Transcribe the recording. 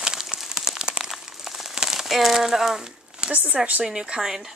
And this is actually a new kind.